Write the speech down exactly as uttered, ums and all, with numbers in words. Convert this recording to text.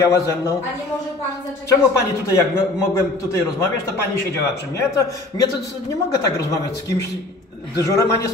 Ze mną. A nie może pan zaczekać? Czemu pani tutaj, jak mogłem tutaj rozmawiać, to pani siedziała przy mnie? Ja to, mnie to nie mogę tak rozmawiać z kimś dyżurem, a nie z